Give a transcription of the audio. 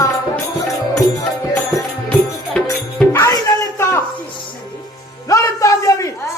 Lalitha, Lalitha Devi.